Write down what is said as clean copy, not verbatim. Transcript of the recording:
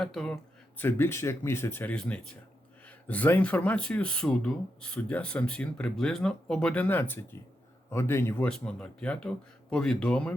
Це більше як місяця різниця. За інформацією суду, суддя Самсін приблизно об 11 годині 8.05 повідомив.